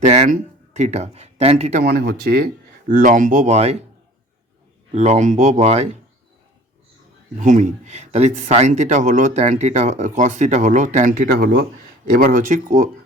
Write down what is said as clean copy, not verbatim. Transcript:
Tan theta. Tan theta মানে হচ্ছে লম্ব বাই ভূমি। তাহলে সাইন থিটা হলো tan theta, cos theta হলো ট্যান থিটা হলো। এবার হচ্ছে।